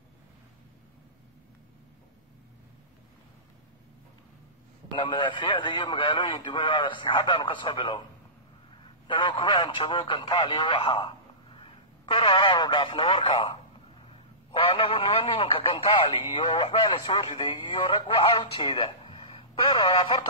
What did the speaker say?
Madaafiicda iyo magaalooyin dumay oo adarsi xaddaanu ka soo bilownay, naloo kuma hanjabo gantaal iyo waxaa ber horaanu dhaafnay warkaa, oo annagu niman iminka gantaal iyo waxbaa la soo riday iyo rag waxaa u jeeda ber hore 40.